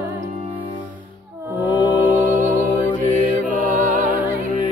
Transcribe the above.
O divine.